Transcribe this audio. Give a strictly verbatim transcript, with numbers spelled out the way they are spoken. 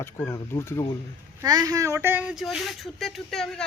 কাজ করো না, দূর থেকে বলবে। হ্যাঁ হ্যাঁ, ওটাই আমি বলছি, ওই জন্য ছুটতে ছুটতে আমি।